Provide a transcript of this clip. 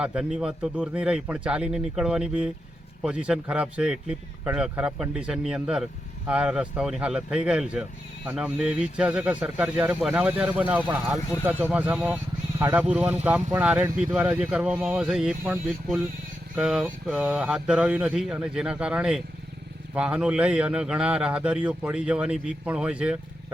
સાધનની વાત તો દૂર નહીં રહી, પણ ચાલીને નીકળવાની બી પોઝિશન ખરાબ છે. એટલી ખરાબ કન્ડિશનની અંદર આ રસ્તાઓની હાલત થઈ ગયેલ છે. અને અમને એવી ઈચ્છા છે કે સરકાર જ્યારે બનાવે ત્યારે બનાવે, પણ હાલ પૂરતા ચોમાસામાં ખાડા પૂરવાનું કામ પણ આરએનબી દ્વારા જે કરવામાં આવે છે એ પણ બિલકુલ હાથ ધરાવ્યું નથી અને જેના કારણે વાહનો લઈ અને ઘણા રાહદારીઓ પડી જવાની બીક પણ હોય છે.